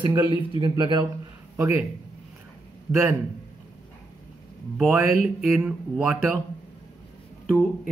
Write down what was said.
Single leaf, you can pluck it out. Okay, then boil in water to